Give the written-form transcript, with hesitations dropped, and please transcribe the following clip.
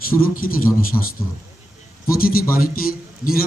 সুরক্ষিত জনস্বাস্থ্য। প্রতিটি বাড়িতে।